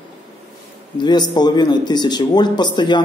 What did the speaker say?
2500 вольт постоянно.